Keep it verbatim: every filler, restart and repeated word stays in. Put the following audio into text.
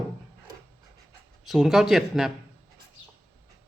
ศูนย์เก้าเจ็ดนะครับ